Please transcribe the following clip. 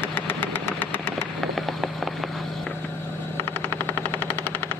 (no speech)